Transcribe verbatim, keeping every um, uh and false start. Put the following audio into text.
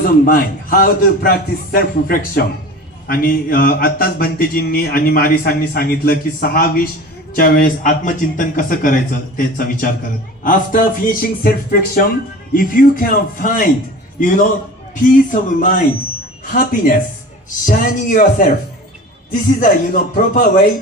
Of mind, how to practice self-reflection. आणि अ, आत्ताच भंतेजींनी आणि मारिसांनी सांगितलं की सहा विशच्या वेळेस आत्मचिंतन कसं करायचं त्याचा विचार करत. After finishing self-reflection, if you can find, you know, peace of mind, happiness, shining yourself, this is a, you know, proper way.